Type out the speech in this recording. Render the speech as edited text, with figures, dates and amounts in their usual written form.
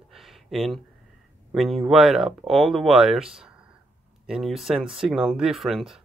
And when you wire up all the wires and you send signal different.